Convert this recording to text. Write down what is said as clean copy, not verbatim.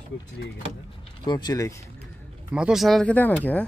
Ko'pchilik ekanda. Ko'pchilik. Motor solarkadami aka?